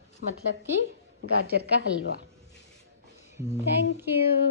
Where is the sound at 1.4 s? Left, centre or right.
Right.